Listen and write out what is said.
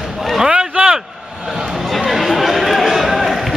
Ой,